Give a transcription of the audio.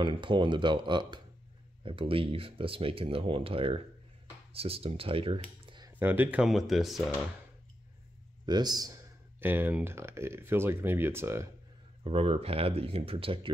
And pulling the belt up, I believe. That's making the whole entire system tighter. Now it did come with this, and it feels like maybe it's a rubber pad that you can protect your